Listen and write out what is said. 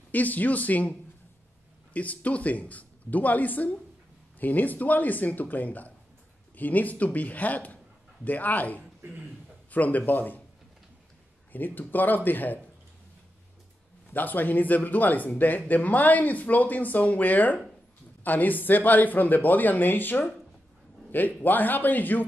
It's using, it's two things. Dualism. He needs dualism to claim that. He needs to behead the I from the body. He needs to cut off the head. That's why he needs the dualism. The mind is floating somewhere and is separate from the body and nature. Okay? What happens if you